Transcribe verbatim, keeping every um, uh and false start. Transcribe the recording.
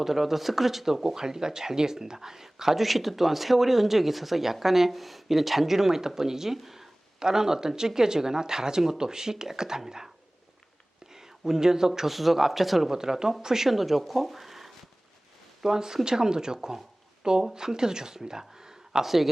보더라도 스크래치도 없고 관리가 잘 되어 있습니다. 가죽 시트 또한 세월의 흔적이 있어서 약간의 이런 잔주름만 있다 뿐이지 다른 어떤 찢겨지거나 닳아진 것도 없이 깨끗합니다. 운전석, 조수석, 앞좌석을 보더라도 쿠션도 좋고 또한 승차감도 좋고 또 상태도 좋습니다. 앞서 얘기